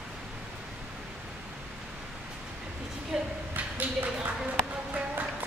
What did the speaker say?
Did you get an audio on camera?